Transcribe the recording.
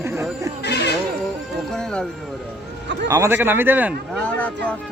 ওখানে নামিয়ে দেবো। আমাদেরকে নামিয়ে দেবেন? না না, কষ্ট।